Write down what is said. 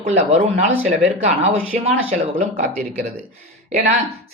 வரும்னாலும் சில பேருக்கு அனாவசியமான செலவுகளும் காத்திருக்கிறது. ஏன்னா